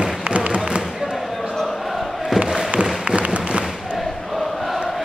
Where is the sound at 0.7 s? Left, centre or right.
Right.